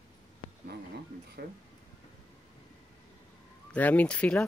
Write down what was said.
מה, אני זוכר? זה היה מין תפילה.